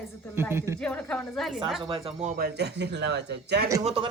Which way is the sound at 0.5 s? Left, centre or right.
Centre.